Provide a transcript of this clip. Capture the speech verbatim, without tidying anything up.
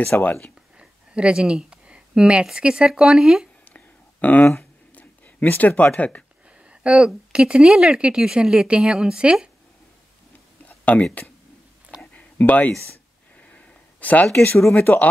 सवाल। रजनी, मैथ्स के सर कौन हैं? आ, मिस्टर पाठक। अ, कितने लड़के ट्यूशन लेते हैं उनसे? अमित, बाईस। साल के शुरू में तो।